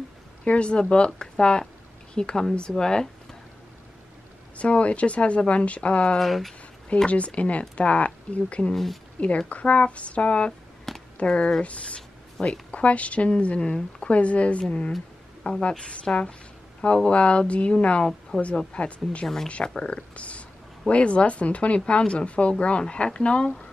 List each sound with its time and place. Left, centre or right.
0.5 s speech: left
4.6 s speech: left
6.1 s speech: centre
7.1 s a woman's voice: left
18.3 s speech: centre
18.7 s speech: left
20.2 s a sound: left
20.9 s speech: left